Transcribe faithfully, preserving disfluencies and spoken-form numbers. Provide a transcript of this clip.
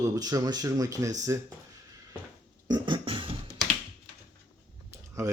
Bu çamaşır makinesi.